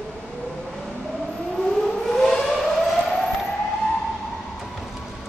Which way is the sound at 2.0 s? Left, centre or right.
Centre.